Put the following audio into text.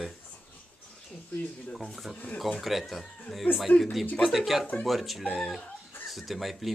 Concretă. Concretă. Ne mai gândim. Poate chiar cu bărcile să te mai plimbi.